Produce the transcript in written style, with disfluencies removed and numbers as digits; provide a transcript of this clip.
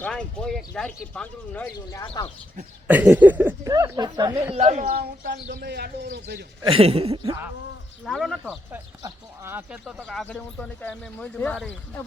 કાંઈ કોઈ એક ડાયરકી પાંદડું ન રહ્યું ને આ કામ. તમે લાલો આ ઊંટાને ગમે એ આડોવળો કર્યો. લાલો નતો. આ કહેતો તો કે આગળ હું તો નહીં કે અમે મૂંઝ મારી.